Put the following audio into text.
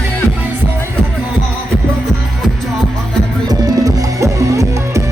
ไม่สวยก็พอเพราะหาคนชอบเอาแต่ประโยชน์